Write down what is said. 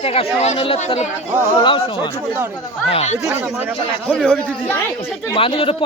টাকা সমান হলে তাহলে পোলাও সমান। হ্যাঁ। হবি হবি দিদি। মানুষ ওটা।